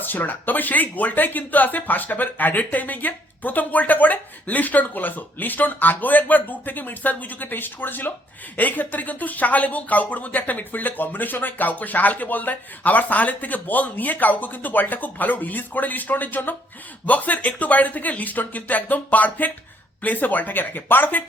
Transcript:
ছিল না। তবে সেই গোলটাই কিন্তু আসে ফার্স্ট হাফের অ্যাডেড টাইমে গিয়ে। প্রথম গোলটা করে লিস্টন কোলাসো। লিস্টন আগেও একবার দূর থেকে মির্সাদ মিজুকে টেস্ট করেছিল। এই ক্ষেত্রে কিন্তু সাহাল এবং কাউকোর মধ্যে একটা মিডফিল্ডে কম্বিনেশন হয়, কাউকো সাহালকে বল দেয়, আবার সাহালের থেকে বল নিয়ে কাউকো কিন্তু বলটা খুব ভালো রিলিজ করে লিস্টনের জন্য। বক্সের একটু বাইরে থেকে লিস্টন কিন্তু একদম পারফেক্ট প্লেসে বলটাকে রাখে, পারফেক্ট।